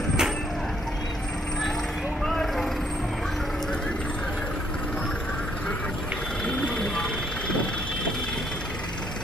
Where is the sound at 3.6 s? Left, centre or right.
Centre.